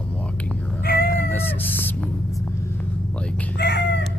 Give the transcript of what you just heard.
I'm walking around, and this is smooth. Like,